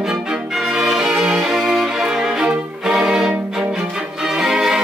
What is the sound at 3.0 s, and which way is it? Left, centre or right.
Music, centre.